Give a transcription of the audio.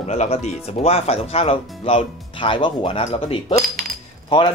แล้วเราก็ดีดสมมติว่าฝ่ายตรงข้ามเราทายว่าหัวนะเราก็ดีดปุ๊บ พอเรา